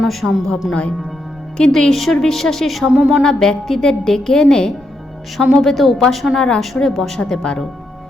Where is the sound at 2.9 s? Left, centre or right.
Right.